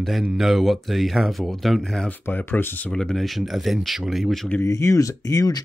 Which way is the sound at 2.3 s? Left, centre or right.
Left.